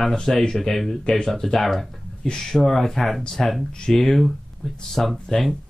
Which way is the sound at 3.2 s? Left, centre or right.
Centre.